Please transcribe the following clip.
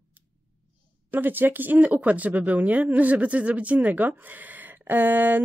No wiecie, jakiś inny układ, żeby był, nie? Żeby coś zrobić innego.